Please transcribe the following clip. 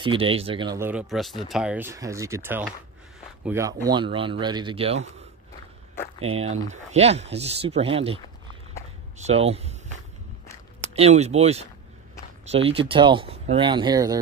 Few days they're gonna load up the rest of the tires. As you could tell, we got one run ready to go, and yeah, it's just super handy. So anyways, boys, so you could tell around here.